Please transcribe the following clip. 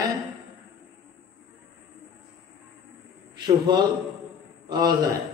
সুফল পাওয়া যায়।